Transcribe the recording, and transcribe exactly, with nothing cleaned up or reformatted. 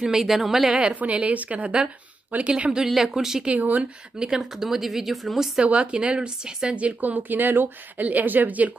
الميدان هما اللي غيعرفوني علاش كنهضر. ولكن الحمد لله كلشي كيهون ملي كنقدموا des vidéos في المستوى، كينالوا الاستحسان ديالكم وكينالوا الإعجاب ديالكم.